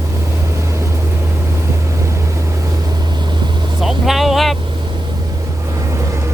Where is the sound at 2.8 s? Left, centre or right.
Right.